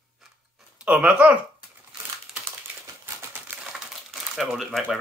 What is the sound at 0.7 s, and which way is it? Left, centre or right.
Speech, centre.